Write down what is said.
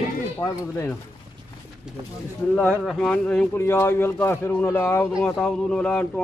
بسم الله الرحمن الرحيم۔ قل يا أيها الكافرون، لا أعبد ما تعبدون ولا أنتم۔